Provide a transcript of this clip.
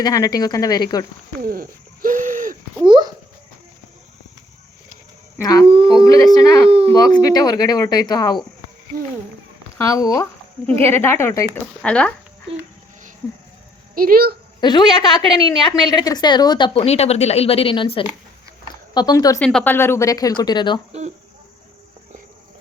Hand writing ಕಂದ, very good. ಉ. ಹೊಗ್ಳದಷ್ಟನ box ಬಿಟ್ಟೆ ಹೊರಗಡೆ ಹೊರಟೋಯ್ತು ಹಾವು. ಹಾವು ಗೆರೆ ದಾಟ್ ಹೊರಟೋಯ್ತು ಅಲ್ವಾ? ಇರು. ರೂ ಯಾಕೆ ಆ ಕಡೆ? ನೀನು ಯಾಕೆ ಮೇಲ್ಗಡೆ ತಿರ್ಗಿಸ್ತಾ? ರೂ ತಪ್ಪು, ನೀಟಾಗಿ ಬರ್ದಿಲ್ಲ. ಇಲ್ಲಿ ಬರೀರಿ ಇನ್ನೊಂದ್ಸರಿ. ಪಪ್ಪಂಗೆ ತೋರಿಸ್ತೀನಿ. ಪಪ್ಪ ಅಲ್ವಾ ರೂ ಬರೆಯಕ್ಕೆ ಹೇಳ್ಕೊಟ್ಟಿರೋದು?